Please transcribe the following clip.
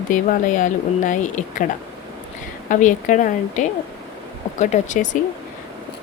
దేవాలయాలు ఉన్నాయి ఎక్కడ? అవి ఎక్కడ అంటే ఒకటి వచ్చేసి.